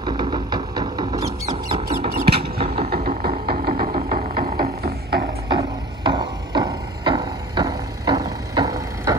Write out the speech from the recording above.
(no speech)